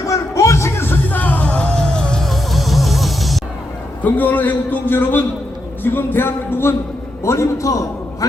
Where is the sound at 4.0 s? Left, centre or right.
Left.